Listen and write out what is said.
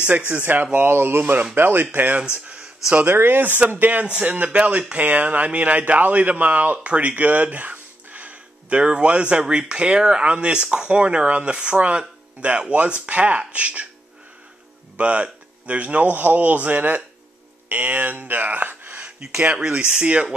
66s have all aluminum belly pans, so there is some dents in the belly pan. I mean, I dollied them out pretty good. There was a repair on this corner on the front that was patched, but there's no holes in it, and you can't really see it.